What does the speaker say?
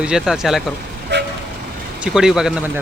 ವಿಜೇತ ಚಾಲಕರು ಚಿಕ್ಕೋಡಿ ವಿಭಾಗದಿಂದ ಬಂದಿದ್ದಾರೆ.